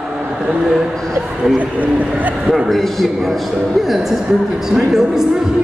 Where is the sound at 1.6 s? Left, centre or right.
Right.